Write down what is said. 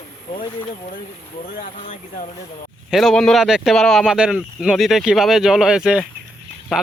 Hello বন্ধুরা, দেখতে পারো আমাদের নদীতে কিভাবে জল হয়েছে।